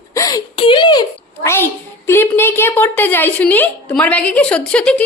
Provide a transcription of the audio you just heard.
Clip? এই clip নিয়ে কে পড়তে যায় শুনি? তোমার ব্যাগে কি সত্যি সত্যি?